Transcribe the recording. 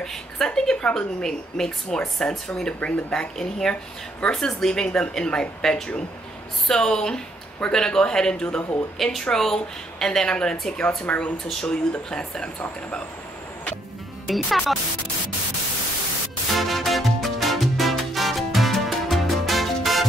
Because I think it probably makes more sense for me to bring them back in here versus leaving them in my bedroom. So we're gonna go ahead and do the whole intro, and then I'm gonna take y'all to my room to show you the plants that I'm talking about.